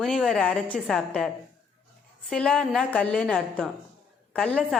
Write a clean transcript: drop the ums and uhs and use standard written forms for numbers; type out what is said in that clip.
முனிவர் அரைச்சி சாப்பிட்டார். சிலான்னா கல்லுன்னு அர்த்தம். கல்லை.